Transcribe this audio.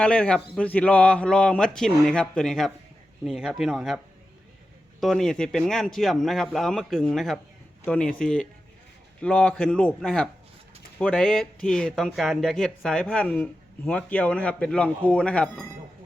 เลยครับเพิ่นสิรอเมดชิ้นนี่ครับตัวนี้ครับนี่ครับพี่น้องครับ ตัวนี้สิเป็นงานเชื่อมนะครับแล้วเอามากึ่งนะครับ ตัวนี้สิ รอขึ้นรูปนะครับ ผู้ใดที่ต้องการอยากเฮ็ดสายพันธุ์หัวเกลียวนะครับ เป็นร่องคูนะครับ